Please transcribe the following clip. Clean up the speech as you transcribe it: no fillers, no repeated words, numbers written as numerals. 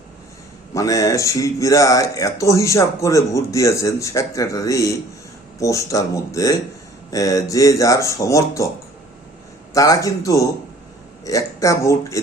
মানে শিল্পীরা এত হিসাব করে ভোট দিয়েছেন সেক্রেটারি পোস্টার মধ্যে যে যার সমর্থক, তারা কিন্তু একটা ভোট।